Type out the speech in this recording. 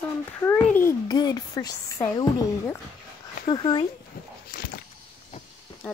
Pretty good for soda.